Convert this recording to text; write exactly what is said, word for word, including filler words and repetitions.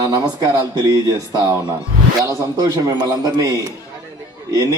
నమస్కారాలు తెలియజేస్తా ఉన్నాను. చాలా సంతోషం మిమ్మల్ని అందరినీ ఎన్ని.